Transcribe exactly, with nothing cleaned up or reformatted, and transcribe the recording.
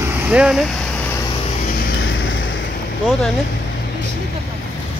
Ne anne? Ne oldu anne? Işığı kapat.